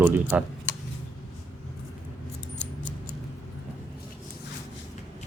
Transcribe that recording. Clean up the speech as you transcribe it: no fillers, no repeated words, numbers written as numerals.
Lo ding khan.